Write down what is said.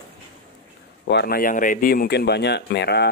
Warna yang ready mungkin banyak merah.